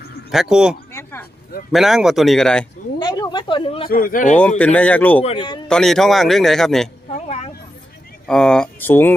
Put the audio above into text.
แพ็คคู่ แม่นค่ะ แม่นางบ่ตัวนี้ก็ได้ ได้ลูกมาตัวหนึ่งแล้วค่ะ โอ้เป็นแม่แยกลูก ตอนนี้ท้องว่างเรื่องไหนครับนี่ ท้องว่างค่ะ สูง